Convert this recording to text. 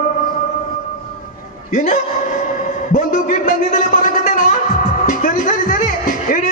ಏನ ಬಂದೂಕಿಟ್ ನನ್ನಿಂದಲೇ ಬರಕತ್ತೇನಾ? ಸರಿ ಸರಿ ಸರಿ, ಇಡಿ.